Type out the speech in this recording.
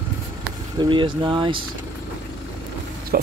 The rear's nice. It's got